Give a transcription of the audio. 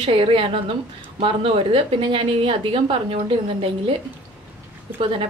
Share ചെയ്യാനൊന്നും മറന്നു പോകരുത്. പിന്നെ ഞാൻ ഇനി അധികം പറഞ്ഞുകൊണ്ടിരുന്നുണ്ടെങ്കിൽ ഇപ്പോൾ തന്നെ.